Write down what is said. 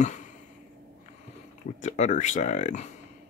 With the other side.